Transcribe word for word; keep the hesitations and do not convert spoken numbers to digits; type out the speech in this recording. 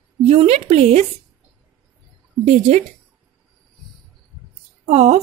Unit place digit of.